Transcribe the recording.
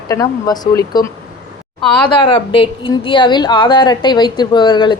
கட்டணம் வசூலிக்கும். ஆதார் அப்டேட்: இந்தியாவில் ஆதார் அட்டை வைத்திருப்பவர்களுக்கு.